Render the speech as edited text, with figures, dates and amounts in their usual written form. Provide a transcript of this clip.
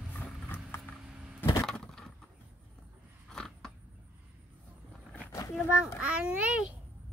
Lubang ani.